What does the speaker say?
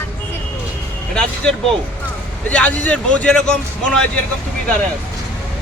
এটা আজিজের বউ। এই যে আজিজের বউ যেরকম মনে হয় যেরকম তুমি দাঁড়ায় আছো।